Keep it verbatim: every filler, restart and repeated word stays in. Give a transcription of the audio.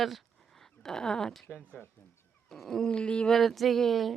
আর লিভারের থেকে।